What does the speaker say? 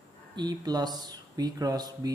E plus V cross B.